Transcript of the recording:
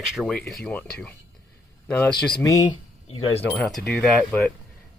Extra weight if you want to. Now that's just me. You guys don't have to do that, but